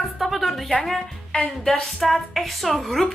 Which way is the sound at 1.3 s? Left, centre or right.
Left.